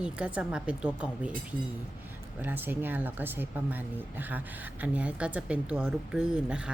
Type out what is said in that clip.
นี่ก็จะมาเป็นตัวกล่อง VIP เวลาใช้งานเราก็ใช้ประมาณนี้นะคะ อันนี้ก็จะเป็นตัวลูกลื่นนะคะ